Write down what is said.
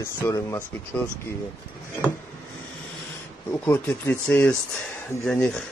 Соры москвичевские. У кого теплица есть, для них.